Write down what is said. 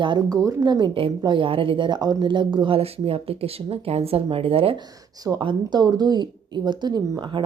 ಯಾರು government employee ಯಾರ್ಯಾರಿದ್ದಾರೆ ಅವ್ರನ್ನೆಲ್ಲ ಗೃಹಲಕ್ಷ್ಮಿ ಅಪ್ಲಿಕೇಶನ್ನ ಕ್ಯಾನ್ಸಲ್ ಮಾಡಿದ್ದಾರೆ. ಸೊ ಅಂಥವ್ರದ್ದು ಇವತ್ತು ನಿಮ್ಮ ಹಣ.